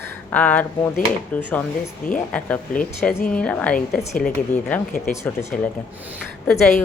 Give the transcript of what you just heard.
আর বোঁদে একটু সন্দেশ দিয়ে একটা প্লেট সাজিয়ে নিলাম। আর এইটা ছেলেকে দিয়ে দিলাম খেতে, ছোটো ছেলেকে। তো যাই।